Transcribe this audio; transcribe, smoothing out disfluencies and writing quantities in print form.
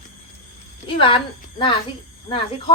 อีหวานหน้าสิ